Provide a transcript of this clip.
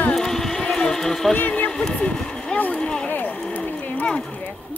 Mie puțin. Eu.